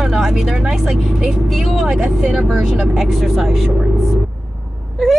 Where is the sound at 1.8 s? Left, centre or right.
Right.